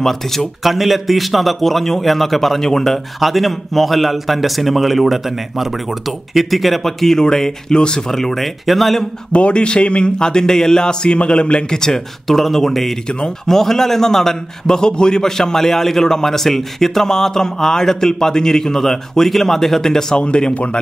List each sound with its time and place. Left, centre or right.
0.0 s a man's voice: centre
0.7 s a man's voice: centre
7.2 s speech: centre
8.1 s a man's voice: centre
8.4 s a man's voice: centre
9.3 s a man's voice: left
11.7 s a man's voice: centre
20.2 s a man's voice: left